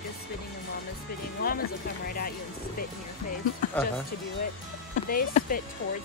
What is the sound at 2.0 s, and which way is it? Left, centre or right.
Speech, left.